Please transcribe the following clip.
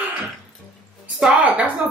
Stop, that's not